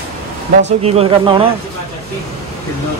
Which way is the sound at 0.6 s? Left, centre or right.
Centre.